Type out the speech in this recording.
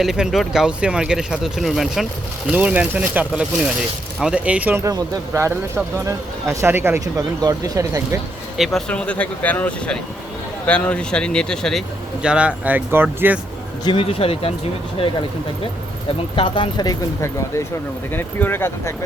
Elephant road, Gausia মার্কেটের সাথে হচ্ছে নূর ম্যানশন, নূর ম্যানশনের চারতলা পূর্ণিমা শাড়ি। আমাদের এই শোরুমটার মধ্যে ব্রাইডালের সব ধরনের শাড়ি কালেকশন পাবেন, গর্জিয়াস শাড়ি থাকবে। এই পাশটার মধ্যে থাকবে বেনারসি শাড়ি, বেনারসি শাড়ি, নেটের শাড়ি। যারা গর্জিয়াস জিমিচু শাড়ি চান, জিমিচু শাড়ির কালেকশন থাকবে এবং কাতান শাড়ি কিন্তু থাকবে আমাদের এই শোরুমের মধ্যে। এখানে পিওরের কাতান থাকবে।